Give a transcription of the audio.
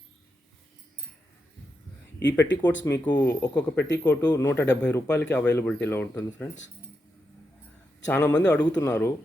ఈ పెట్టికోట్స్ మీకు ఒక్కొక్క పెట్టికోటు 170 రూపాయలకి అవైలబిలిటీలో ఉంటుంది ఫ్రెండ్స్. చాలామంది అడుగుతున్నారు.